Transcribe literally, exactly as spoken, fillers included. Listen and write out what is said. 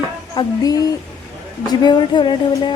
अगदी जिभेवर ठेवल्या ठेवल्या.